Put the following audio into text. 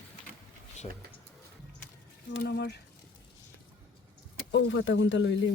এখন আমার ও পাতা গুনতা লইলে।